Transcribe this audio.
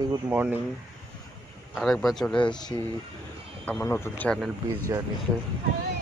Good morning, আরেকবার চলে এসেছি আমার নতুন চ্যানেল বিচ জার্নিতে।